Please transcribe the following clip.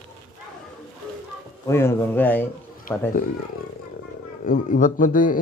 Ói onuzon goi añí fathai. Ibát moidde.